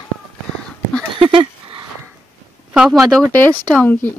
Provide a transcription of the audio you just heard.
పాపం అదొక టేస్ట్ ఆమెకి.